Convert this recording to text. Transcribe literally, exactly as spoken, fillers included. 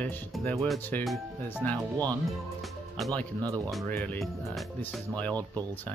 There were two, there's now one. I'd like another one really. Uh, this is my oddball tank.